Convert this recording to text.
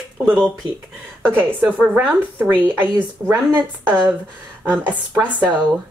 little peek. Okay, so for round three, I used remnants of espresso.